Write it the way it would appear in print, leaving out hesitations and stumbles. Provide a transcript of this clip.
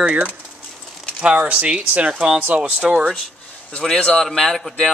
Power seat, center console with storage. This one is automatic with down.